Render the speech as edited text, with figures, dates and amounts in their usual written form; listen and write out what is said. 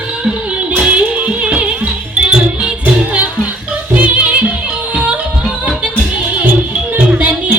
ดี จะไม่เชื่อว่าพี่ขอพอกันทีนับแต่นี้